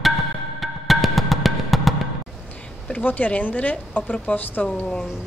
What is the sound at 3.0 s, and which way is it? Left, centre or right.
A woman's voice, left.